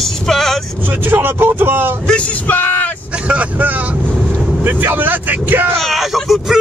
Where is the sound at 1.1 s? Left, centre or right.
Right.